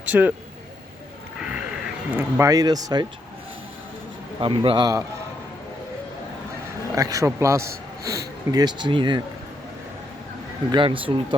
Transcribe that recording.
হচ্ছে বাইরের সাইড। আমরা 100+ গেস্ট নিয়ে গ্র্যান্ড সুলতান।